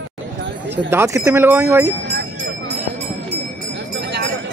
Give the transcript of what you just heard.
अच्छा, दांत कितने में लगवाएंगे भाई?